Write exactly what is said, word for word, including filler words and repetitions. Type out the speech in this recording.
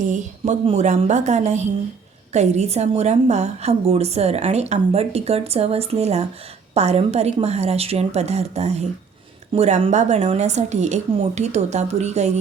मग मुरांबा का नाही? कैरीचा मुरांबा हा गोडसर आणि आंबट तिखट चव असलेला पारंपरिक महाराष्ट्रीयन पदार्थ आहे. मुरांबा बनवण्यासाठी एक मोठी तोतापुरी कैरी.